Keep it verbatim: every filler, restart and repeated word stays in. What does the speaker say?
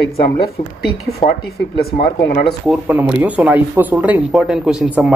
எக்ஸாமில் ஃபிஃப்டிக்கு forty five plus mark உங்களால் ஸ்கோர் பண்ண முடியும். ஸோ நான் இப்போ சொல்கிற இம்பார்ட்டன்ட் கொஷின்ஸை.